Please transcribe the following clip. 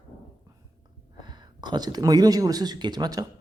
caused 뭐 이런 식으로 쓸 수 있겠죠, 맞죠?